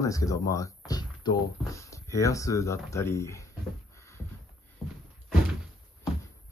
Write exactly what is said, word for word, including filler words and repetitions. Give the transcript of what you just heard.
ないですけど、まあきっと部屋数だったり。